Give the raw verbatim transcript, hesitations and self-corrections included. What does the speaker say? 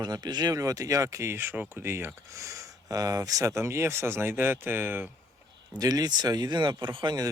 Можна підживлювати, як і що, куди, як. Е, Все там є, все знайдете. Діліться. Єдине прохання.